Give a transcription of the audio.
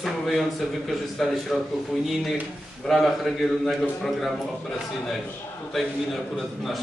Podsumowujące wykorzystanie środków unijnych w ramach Regionalnego Programu Operacyjnego. Tutaj gmina akurat nasza.